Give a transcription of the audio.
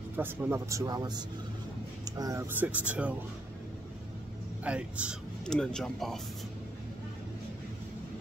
That's for another 2 hours. 6 till 8, and then jump off.